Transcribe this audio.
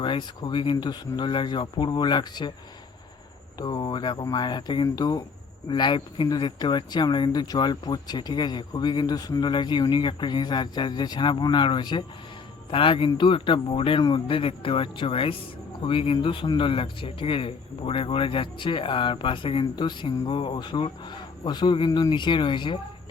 Guys, খুবই কিন্তু সুন্দর লাগছে, অপূর্ব লাগছে। তো দেখো মায়ের হাতে কিন্তু লাইভ কিন্তু দেখতে পাচ্ছি আমরা, কিন্তু জল পড়ছে, ঠিক আছে। খুবই কিন্তু সুন্দর লাগছে, ইউনিক একটা জিনিস। আর যার যে ছানাপোনা রয়েছে তারা কিন্তু একটা বোর্ডের মধ্যে দেখতে পাচ্ছ গাইস, খুবই কিন্তু সুন্দর লাগছে, ঠিক আছে। বোর্ডে করে যাচ্ছে। আর পাশে কিন্তু সিংহ অসুর কিন্তু নিচে রয়েছে।